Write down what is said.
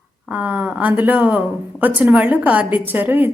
అందులో వచ్చిన వాళ్ళు కార్డు ఇచ్చారు.